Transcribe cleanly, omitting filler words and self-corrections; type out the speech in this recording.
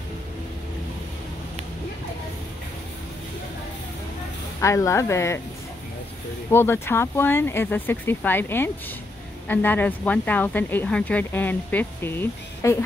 I love it. That's pretty. Well, the top one is a 65 inch, and that is $1,850.